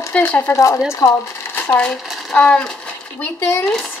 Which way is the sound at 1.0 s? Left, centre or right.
Left.